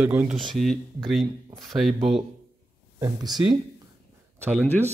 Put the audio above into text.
We're going to see Green Fable NPC challenges.